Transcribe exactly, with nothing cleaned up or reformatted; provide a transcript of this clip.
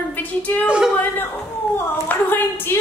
Bitchy do? No, what do I do?